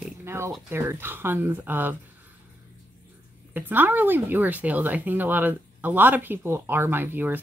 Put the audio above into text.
No, there are tons of, it's not really viewer sales. I think a lot of people are my viewers.